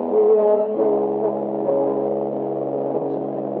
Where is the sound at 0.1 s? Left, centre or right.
Centre.